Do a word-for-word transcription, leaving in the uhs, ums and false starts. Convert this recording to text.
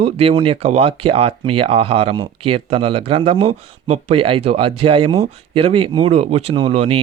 దేవుని యొక్క వాక్య ఆత్మీయ ఆహారము కీర్తనల గ్రంథము ముప్పై ఐదో అధ్యాయము ఇరవై మూడో వచనంలోని.